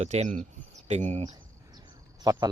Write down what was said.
รเจน ตึง ฟอสฟอ